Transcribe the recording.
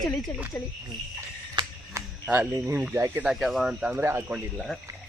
ಚಳಿ ಚಳಿ ಚಳಿ. ಅಲ್ಲಿ ನೀನು ಜಾಕೆಟ್ ಹಾಕವ ಅಂತ ಅಂದರೆ ಹಾಕೊಂಡಿಲ್ಲ.